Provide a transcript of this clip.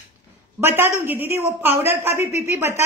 बता दूंगी दीदी, वो पाउडर का भी पीपी बता.